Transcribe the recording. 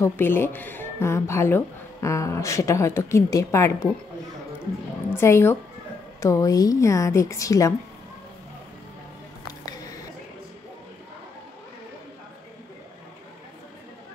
পেলে ভালো, সেটা হয়তো কিনতে পারবো। যাই হোক, তো এই দেখছিলাম।